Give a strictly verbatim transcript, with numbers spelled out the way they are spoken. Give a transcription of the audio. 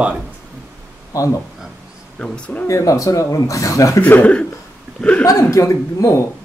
あります。あんの？あります。でもそれは。いや、まあそれは俺も買ったことあるけど、まあでも基本的にもう。